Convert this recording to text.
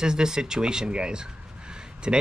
This is the situation, guys. Today.